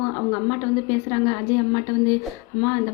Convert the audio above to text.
அவங்க அம்மாட்ட வந்து பேசுகிறாங்க. அஜய் அம்மாட்ட வந்து, அம்மா இந்த